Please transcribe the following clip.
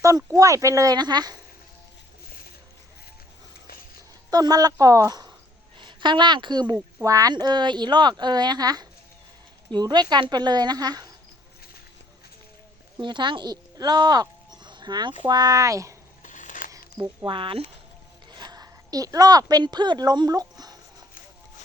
ต้นกล้วยไปเลยนะคะ ต้นมะละกอ ข้างล่างคือบุกหวานเอยอีลอกเอยนะคะ อยู่ด้วยกันไปเลยนะคะ มีทั้งอีลอก หางควาย บุกหวาน อีลอกเป็นพืชล้มลุก